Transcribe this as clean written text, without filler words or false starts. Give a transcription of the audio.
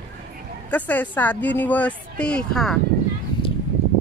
เกษตรศาสตร์ University ค่ะ